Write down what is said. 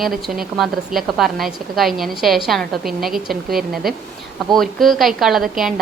റിച്ചുവിനെയൊക്കെ മദ്രസിലൊക്കെ പറഞ്ഞയച്ചൊക്കെ കഴിഞ്ഞതിന് ശേഷമാണ് കേട്ടോ പിന്നെ കിച്ചണിക്ക് വരുന്നത്. അപ്പോൾ ഓർക്ക് കഴിക്കാനുള്ളതൊക്കെ ഞാൻ.